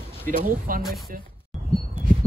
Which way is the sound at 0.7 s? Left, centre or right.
Right.